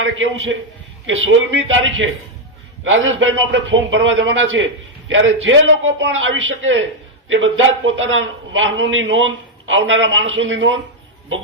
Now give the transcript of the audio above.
મારે કેવું છે કે 16મી તારીખે રાજેશભાઈનું આપણે ફોર્મ ભરવા જવાના છે, ત્યારે જે લોકો પણ આવી શકે તે બધા જ પોતાના વાહનોની નોંધ, આવનારા માણસોની નોંધ.